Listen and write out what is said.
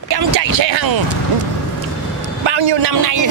Em chạy xe hàng bao nhiêu năm nay.